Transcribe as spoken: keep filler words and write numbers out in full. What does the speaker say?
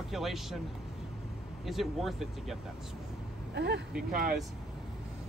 Calculation, is it worth it to get that small? Because